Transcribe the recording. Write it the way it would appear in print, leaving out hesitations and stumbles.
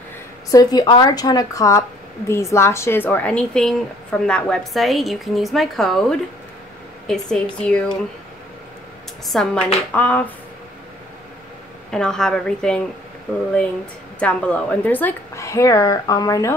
So if you are trying to cop these lashes or anything from that website, you can use my code. It saves you some money off, and I'll have everything linked down below. And there's like hair on my nose.